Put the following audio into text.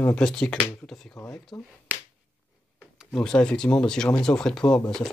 Un plastique tout à fait correct. Donc ça, effectivement, si je ramène ça au frais de port, ça fait